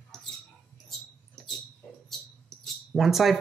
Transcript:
Once I've